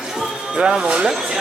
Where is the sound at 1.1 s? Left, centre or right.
Centre.